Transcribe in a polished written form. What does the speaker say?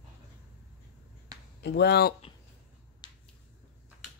Well,